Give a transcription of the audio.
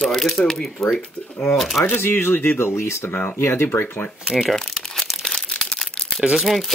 So I guess it would be break. Well, I just usually do the least amount. Yeah, I do breakpoint. Okay. Is this one?